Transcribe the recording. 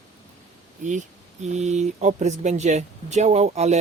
I oprysk będzie działał, ale